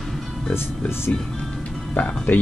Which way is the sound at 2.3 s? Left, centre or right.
Left.